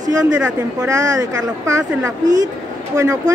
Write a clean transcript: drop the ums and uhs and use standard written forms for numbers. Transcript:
De la temporada de Carlos Paz en la FIT. Bueno,